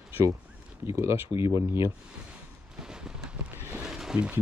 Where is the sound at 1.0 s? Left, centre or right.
Right.